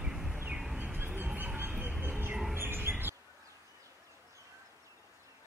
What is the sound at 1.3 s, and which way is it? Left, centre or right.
Music, right.